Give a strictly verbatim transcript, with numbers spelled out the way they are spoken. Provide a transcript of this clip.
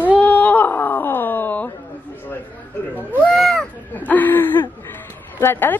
Whoa! Let other